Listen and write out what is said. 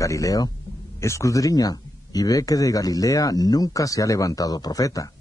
Galileo? Escudriña y ve que de Galilea nunca se ha levantado profeta.